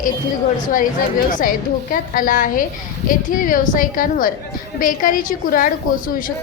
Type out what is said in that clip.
येथील घोडस्वारीचा व्यवसाय धोक्यात आला आहे. येथील व्यावसायिकांवर बेकारीची कुऱ्हाड कोसळू शकते.